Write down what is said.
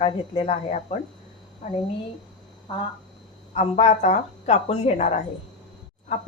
घेतलेला आहे आपण आणि मी हा आंबा आता कापून घेणार आहे.